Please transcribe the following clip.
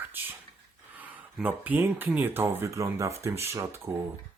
No pięknie to wygląda w tym środku.